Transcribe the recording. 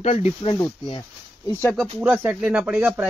Total different होती हैं। इस टाइप का पूरा सेट लेना पड़ेगा।